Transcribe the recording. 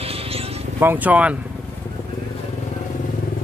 Vòng tròn.